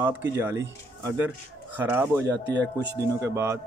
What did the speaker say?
आपकी जाली अगर ख़राब हो जाती है कुछ दिनों के बाद।